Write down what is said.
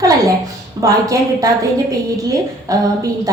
മക്കളല്ലേ, വായിക്കാൻ കിട്ടാത്തതിന്റെ പേരിൽ പിന്നെ.